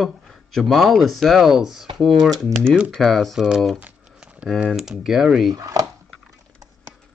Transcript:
Jamal Lascelles for Newcastle and Gary.